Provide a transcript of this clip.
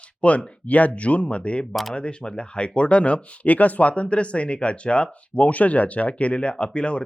पण या जूनमध्ये बांगलादेशमधल्या हायकोर्टानं एका स्वातंत्र्य सैनिकाच्या वंशजाच्या केलेल्या अपिलावर.